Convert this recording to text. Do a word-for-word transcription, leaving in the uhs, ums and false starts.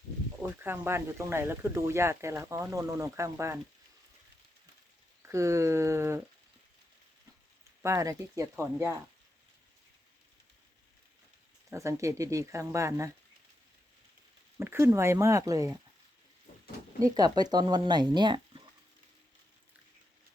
โอ้ยข้างบ้านอยู่ตรงไหนแล้วคือดูยากแต่ละอ๋อโน่นโน่นโน่นข้างบ้าน คือ ป้านะขี้เกียจถอนหญ้า ถ้าสังเกตดีๆข้างบ้านนะ มันขึ้นไวมากเลยอะ นี่กลับไปตอนวันไหนเนี่ย